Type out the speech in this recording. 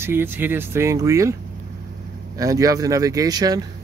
Seats, heated steering wheel, and you have the navigation.